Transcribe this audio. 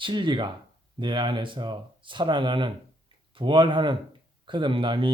진리가 내 안에서 살아나는 부활하는 거듭남이.